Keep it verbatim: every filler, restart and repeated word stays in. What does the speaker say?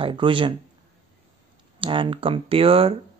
Hydrogen and compare.